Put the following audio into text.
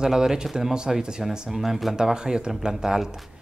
Del lado derecho tenemos habitaciones, una en planta baja y otra en planta alta.